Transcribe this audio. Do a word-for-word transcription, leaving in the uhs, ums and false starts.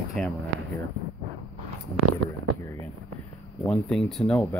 Camera around here. Let me get around here again. One thing to know about.